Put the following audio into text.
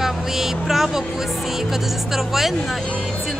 Моєї прабабусі, яка дуже старовинна і.